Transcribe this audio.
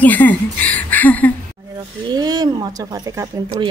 Bismillahirrahmanirrahim. Maca Fatihah ping 3.